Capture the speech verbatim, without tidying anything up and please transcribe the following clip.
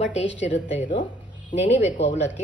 Taste ಇರುತ್ತೆ ಇದು. ನೆನಿಬೇಕು ಅವಲಕ್ಕಿ.